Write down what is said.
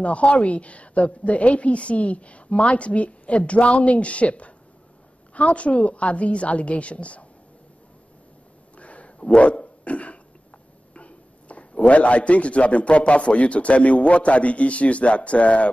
In a hurry, the APC might be a drowning ship. How true are these allegations? What? Well, I think it would have been proper for you to tell me what are the issues that